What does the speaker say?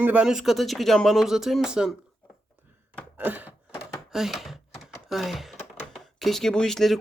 Şimdi ben üst kata çıkacağım. Bana uzatır mısın? Ay, ay. Keşke bu işleri